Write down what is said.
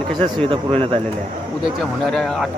कशा सुविधा पुरवण्यात आलेल्या आहे? उद्याच्या होणाऱ्या 8.